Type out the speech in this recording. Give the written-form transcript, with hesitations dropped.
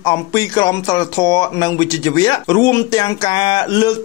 អំពីក្រមសីលធម៌និងវិជ្ជាជីវៈ រួមទាំងការលើក